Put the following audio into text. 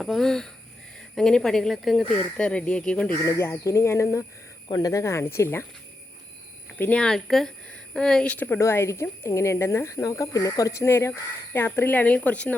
അപ്പോൾ അങ്ങനെ പണികളൊക്കെ അങ്ങ് തീർത്ത് റെഡിയാക്കിക്കൊണ്ടിരിക്കുന്നു. ജാക്കിനെ ഞാനൊന്ന് കൊണ്ടുവന്ന് കാണിച്ചില്ല. പിന്നെ ആൾക്ക് ഇഷ്ടപ്പെടുമായിരിക്കും, എങ്ങനെയുണ്ടെന്ന് നോക്കാം. പിന്നെ കുറച്ച് നേരം രാത്രിയിലാണെങ്കിൽ കുറച്ച്.